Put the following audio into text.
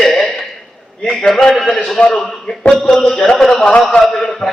ಈ ಕರ್ನಾಟಕದಲ್ಲಿ ಸುಮಾರು 21 ಜನಪದ ಮಹಾಕಾವ್ಯಗಳು.